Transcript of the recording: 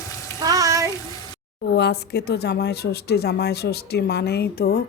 তো আজকে তো জামাই ষষ্ঠী, জামাই ষষ্ঠী মানেই তো।